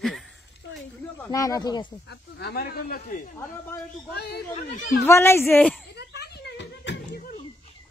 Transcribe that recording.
না না ঠিক আছে। বলাইছে।